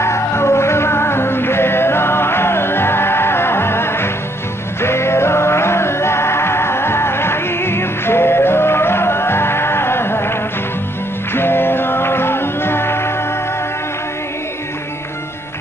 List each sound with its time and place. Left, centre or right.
0.0 s music: left
11.3 s music: left